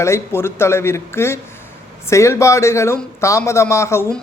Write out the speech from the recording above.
பொறுத்தளவிற்கு செயல்பாடுகளும் தாமதமாகவும்.